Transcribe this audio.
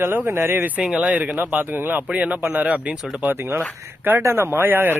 அளவுக்கு நிறைய விஷயங்கள்லாம் இருக்குன்னா பாத்துக்கோங்களேன். அப்படி என்ன பண்ணாரு அப்படின்னு சொல்லிட்டு பாத்தீங்கன்னா கரெக்டா அந்த மாயாக.